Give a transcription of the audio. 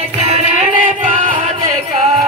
चरण पादका।